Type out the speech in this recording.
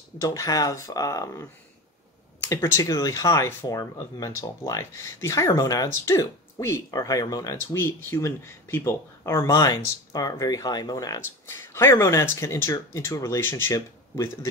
don't have a particularly high form of mental life. The higher monads do. We are higher monads. We human people, our minds are very high monads. Higher monads can enter into a relationship with the